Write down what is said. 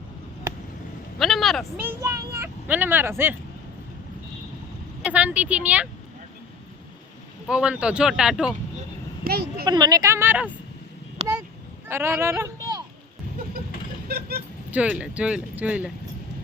મને મારસ, મને મારસ હે. શાંતિથી ન્યા પવન તો જો ટાઢો, પણ મને કા મારસ? અરે અરે અરે, જોઈ લે, જોઈ લે, જોઈ લે.